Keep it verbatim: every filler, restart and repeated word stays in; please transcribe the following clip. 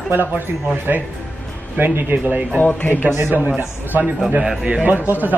पहिला first thing first है, twenty के को लागि एकदम एकदम एकदम सन्दीप कस्तो छ?